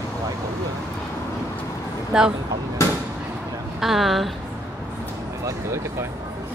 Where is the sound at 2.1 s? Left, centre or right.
Centre.